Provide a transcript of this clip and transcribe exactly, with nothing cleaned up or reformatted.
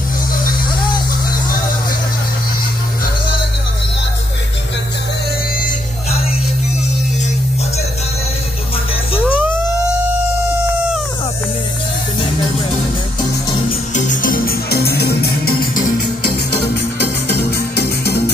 Pini, pini.